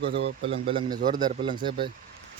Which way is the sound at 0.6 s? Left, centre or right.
Centre.